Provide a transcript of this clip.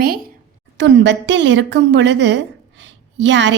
துன்பத்தில் இருக்கும் பொழுது யாரை